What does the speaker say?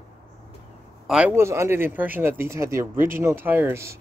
I was under the impression that these had the original tires.